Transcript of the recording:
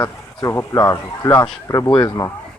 Цього пляжу. Пляж приблизно.